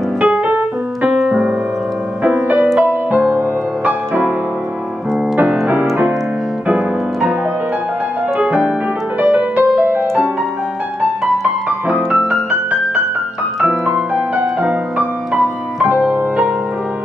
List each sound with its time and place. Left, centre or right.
0.2 s music: right
1.2 s music: centre
2.2 s music: centre
2.5 s music: right
5.3 s piano: centre
6.7 s music: centre
8.4 s music: centre; by 10.2 s right
11.9 s music: centre
13.8 s music: centre